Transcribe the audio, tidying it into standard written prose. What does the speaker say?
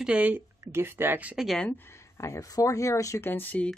Today, gift tags again. I have four here, as you can see.